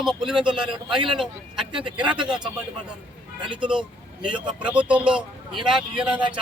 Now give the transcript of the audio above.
పులివెందుల్లో మహిళలు అత్యంత కిరాతకంగా చంపబడ్డారు. దళితులు మీ యొక్క ప్రభుత్వంలో ఈనాటి హీనంగా.